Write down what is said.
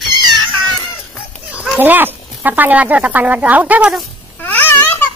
નિલેશ, ટપ્પાની વાત જો, ટપ્પાની વાત જો. આવું છે બધું.